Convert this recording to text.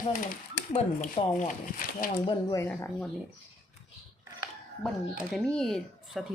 เบิ้ลมันต่องวดระวังเบิ้ลด้วยนะคะงวดนี้ เบิ้ลก็จะมีสถิ